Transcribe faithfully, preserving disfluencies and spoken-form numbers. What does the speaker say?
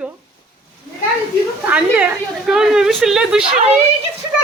Neler yapıyorum? Anne görmemişsin le dışı. Ay git şuradan.